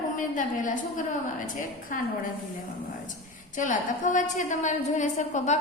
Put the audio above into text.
ઉમેરતા પહેલા શું કરવામાં આવે છે? ખાંડ વડાથી લેવામાં આવે છે. ચલો, આ તફાવત છે તમારે જોઈને સરખો.